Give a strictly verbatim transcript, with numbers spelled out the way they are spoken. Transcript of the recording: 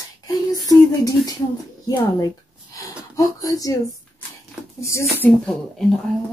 Can you see the details here? Like, how gorgeous. It's just simple, and I